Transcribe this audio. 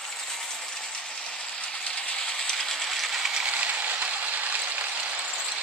(no speech)